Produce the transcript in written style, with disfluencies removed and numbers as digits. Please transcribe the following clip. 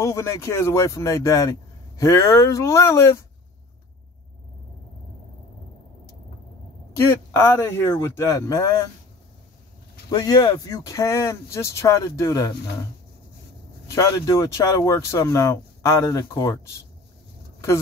Moving their kids away from their daddy. Here's Lilith. Get out of here with that, man. But yeah, if you can, just try to do that, man. Try to do it. Try to work something out of the courts. Because